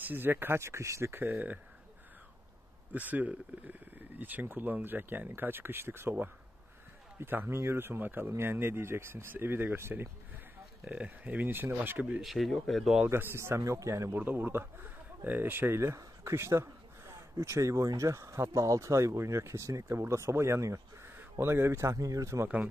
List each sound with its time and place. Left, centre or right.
0.0 s speech: right
1.1 s speech: right
2.9 s speech: right
10.9 s speech: right
12.2 s speech: centre
13.4 s speech: right
14.1 s speech: right
16.3 s speech: right
21.9 s speech: right